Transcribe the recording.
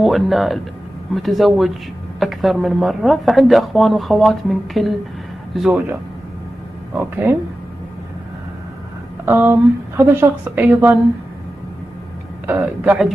إنه متزوج أكثر من مرة، فعنده أخوان وأخوات من كل زوجة. Okay، هذا شخص أيضا قاعد.